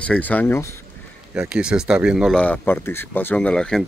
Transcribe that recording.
6 años. Y aquí se está viendo la participación de la gente.